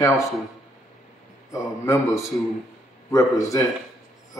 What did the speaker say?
Council members who represent.